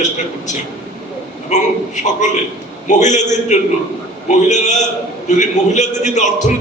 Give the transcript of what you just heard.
চেষ্টা করছি এবং সকলে মহিলাদের জন্য, মহিলাদের যদি অর্থনৈতিক।